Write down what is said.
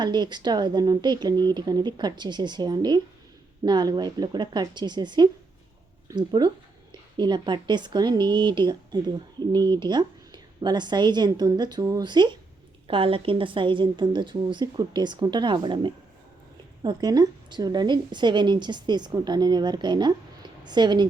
మళ్ళీ ఎక్స్ట్రా ఏదైనా ఉంటే ఇట్లా నీట్గా అనేది కట్ చేసేసేయండి. నాలుగు వైపులా కూడా కట్ చేసేసి ఇప్పుడు ఇలా పట్టేసుకొని నీట్గా, ఇదిగో నీట్గా వాళ్ళ సైజ్ ఎంత ఉందో చూసి, కాళ్ళ కింద సైజ్ ఎంత ఉందో చూసి కుట్టేసుకుంటూ రావడమే. ఓకేనా? చూడండి, 7 ఇంచెస్ తీసుకుంటాను నేను ఎవరికైనా 7.